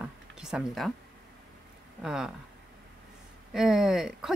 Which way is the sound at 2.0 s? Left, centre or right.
Centre.